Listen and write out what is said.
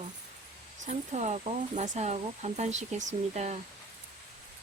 상토하고 마사하고 반반씩 했습니다.